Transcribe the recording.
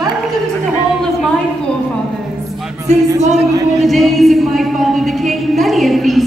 Welcome to the hall of my forefathers. Since long before the days of my father the king, many a feast.